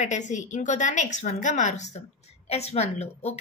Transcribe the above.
పెట్టేసి ఇంకో దాన్ని x1గా మారుస్తాం S1లో. ఓకే.